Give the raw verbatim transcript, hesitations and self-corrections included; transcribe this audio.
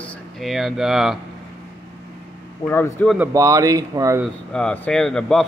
And uh, when I was doing the body, when I was uh, sanding and buffing,